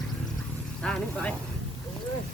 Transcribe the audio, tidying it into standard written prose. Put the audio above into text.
ตาหนึ่งไป